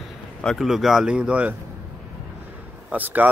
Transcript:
Olha que lugar lindo, olha. As casas.